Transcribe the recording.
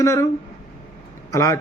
అలా.